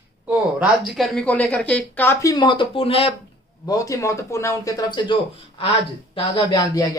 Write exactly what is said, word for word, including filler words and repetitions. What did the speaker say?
को, राज्यकर्मी को लेकर के काफी महत्वपूर्ण है, बहुत ही महत्वपूर्ण है उनके तरफ से जो आज ताजा बयान दिया गया।